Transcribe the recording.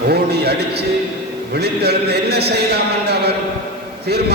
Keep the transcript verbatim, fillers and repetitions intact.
ஓடி அடித்து விழித்தெழுந்து என்ன செய்யலாம் என்று அவர் தீர்மானம்.